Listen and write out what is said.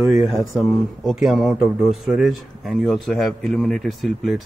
You have some okay amount of door storage, and you also have illuminated sill plates.